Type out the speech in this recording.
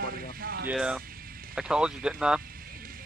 Yeah. I told you, didn't I?